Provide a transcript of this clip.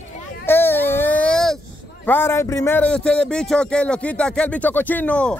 Es para el primero de ustedes, bicho, que lo quita aquel bicho cochino.